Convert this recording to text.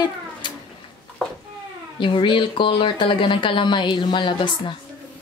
Yung real color talaga ng kalamay lumalabas na.